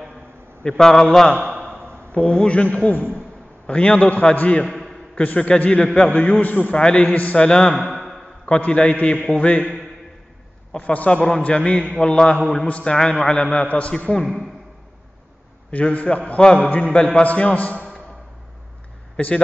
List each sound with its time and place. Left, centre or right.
0.7 s a man's voice: centre
2.1 s a man's voice: left
5.7 s a man's voice: centre
6.0 s a man's voice: left
7.8 s a sound: centre
8.5 s a man's voice: left
10.8 s a man's voice: left
14.2 s a man's voice: centre
15.7 s a man's voice: left
19.1 s speech: left